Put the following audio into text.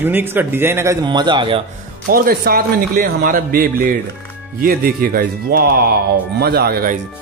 Unique का design है guys, मजा आ गया। और गाइस साथ में निकले हमारा बेब्लेड, ये देखिए गाइस, वाह मजा आ गया गाइस।